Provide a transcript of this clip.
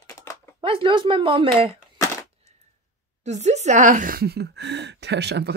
Was ist los, meine Mama? Du Süßer. Der ist einfach.